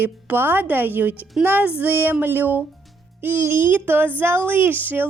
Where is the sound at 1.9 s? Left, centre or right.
Right.